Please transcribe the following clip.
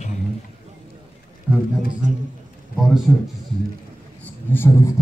Bölgemizin barış elçisi Sayın Şerif.